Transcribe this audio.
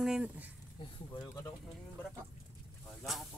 Bayo ka daw ng baraka. Kailangan ko.